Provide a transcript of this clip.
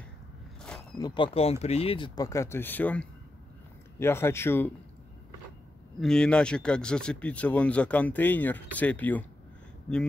Ну, пока он приедет, пока то все. Я хочу не иначе, как зацепиться вон за контейнер цепью.